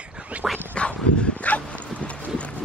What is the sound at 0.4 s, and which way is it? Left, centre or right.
Quack, centre.